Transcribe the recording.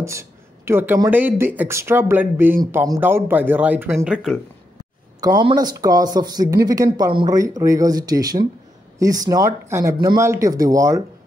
To accommodate the extra blood being pumped out by the right ventricle. Commonest cause of significant pulmonary regurgitation is not an abnormality of the valve,